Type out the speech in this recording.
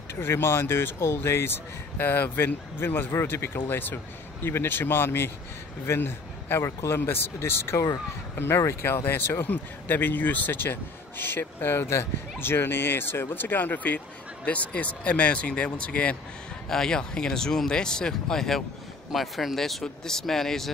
Remind those old days when was very difficult there. So even it remind me when our Columbus discovered America there. So they've been used such a ship the journey. So once again, repeat, this is amazing there. Once again, yeah, I'm gonna zoom this. So I have my friend there. So this man is.